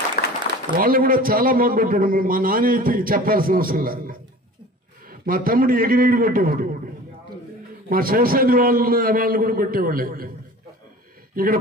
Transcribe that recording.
వాళ్ళు కూడా చాలా బాగా కొట్టాడు. మా నాన్న అయితే చెప్పాల్సిన అవసరం లేదు. మా తమ్ముడు ఎగిరెగిరి కొట్టేవాడు. మా శేషాద్రి వాళ్ళు కూడా కొట్టేవాళ్ళే. ఇక్కడ.